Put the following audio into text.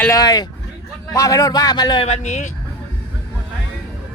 เลย พ่อไพโรจน์ว่ามาเลยวันนี้